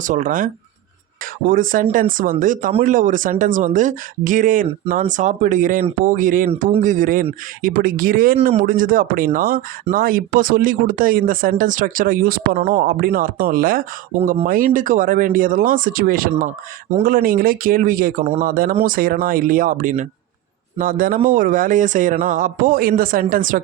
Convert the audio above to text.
சொல்கிறேன். ஒரு சென்டென்ஸ் வந்து தமிழில் ஒரு சென்டென்ஸ் வந்து கிரேன், நான் சாப்பிடுகிறேன், போகிறேன், தூங்குகிறேன், இப்படி கிரேன்னு முடிஞ்சுது அப்படின்னா நான் இப்போ சொல்லி கொடுத்த இந்த சென்டென்ஸ் ஸ்ட்ரக்சரை யூஸ் பண்ணணும் அப்படின்னு அர்த்தம் இல்லை. உங்கள் மைண்டுக்கு வர வேண்டியதெல்லாம் சுச்சுவேஷன் தான். உங்களை நீங்களே கேள்வி கேட்கணும், நான் தினமும் செய்கிறேனா இல்லையா அப்படின்னு. நான் தினமும் ஒரு வேலையை செய்கிறேன்னா அப்போது இந்த சென்டென்ஸ்.